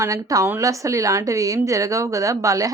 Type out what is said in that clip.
మనకి టౌన్లో అసలు ఇలాంటివి ఏం జరగవు కదా! భలే.